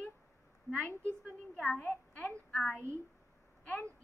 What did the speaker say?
9 की स्पेलिंग क्या है? NINE।